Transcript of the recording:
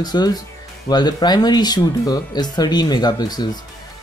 while the primary shooter is 13 megapixels.